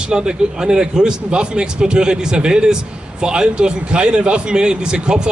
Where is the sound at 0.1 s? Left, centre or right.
Centre.